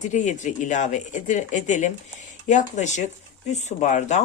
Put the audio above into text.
Yedire yedire ilave edelim. Yaklaşık 3 su bardağı.